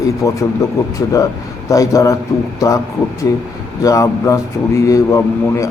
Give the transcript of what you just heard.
পছন্দ করছে না, তাই তারা তুকতাক করছে, যা আপনার শরীরে বা মনে।